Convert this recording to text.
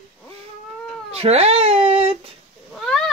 Trent!